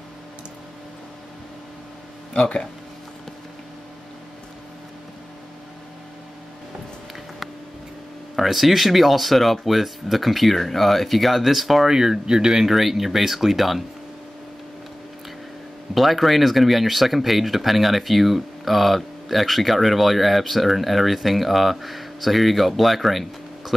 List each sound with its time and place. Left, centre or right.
2.3 s speech: left
8.4 s speech: centre
11.9 s speech: right
12.6 s speech: centre
15.9 s speech: centre